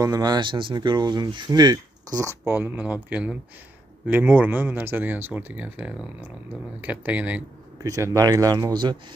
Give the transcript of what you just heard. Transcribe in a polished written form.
Mana shunisini ko'rib o'zim shunday qiziqib qoldim, mana olib keldim. Lemormi bu narsa degan sort ekan. Mana kattagina ko'chat, barglarini o'zi.